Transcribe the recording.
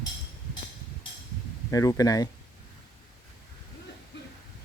ไม่รู้ไปไหน